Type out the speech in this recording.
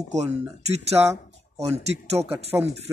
On Twitter, on TikTok at Farm with.